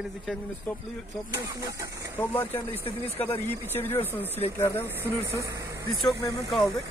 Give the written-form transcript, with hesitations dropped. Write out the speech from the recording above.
Kendiniz topluyorsunuz. Toplarken de istediğiniz kadar yiyip içebiliyorsunuz çileklerden, sınırsız. Biz çok memnun kaldık.